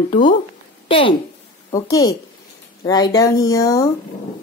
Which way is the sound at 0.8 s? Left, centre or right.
Left.